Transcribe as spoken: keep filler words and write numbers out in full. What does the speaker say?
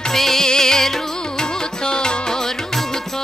روح ٿو روح ٿو.